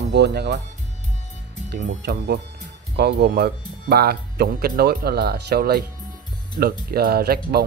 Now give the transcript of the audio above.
100V nha các bác. Điện 100V có gồm ở ba chuẩn kết nối, đó là Shelly, đực, rách bông.